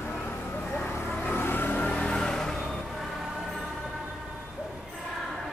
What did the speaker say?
(no speech)